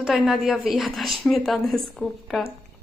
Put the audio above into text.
Tutaj Nadia wyjada śmietanę z kubka.